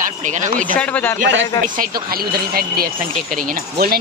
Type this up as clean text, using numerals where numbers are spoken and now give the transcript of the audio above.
पड़ेगा ना इस साइड बाजार पड़ेगा, इस साइड तो खाली उधर ही side reaction check करेंगे ना, बोलना।